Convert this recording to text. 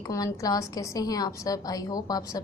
One class, कैसे हैं आप सब? I hope आप सब।